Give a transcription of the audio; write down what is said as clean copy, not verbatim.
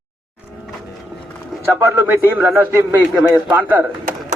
చప్పట్లు మీ team, runners team, మీ sponsor.